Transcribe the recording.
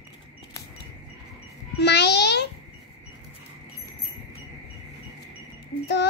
মায়ে।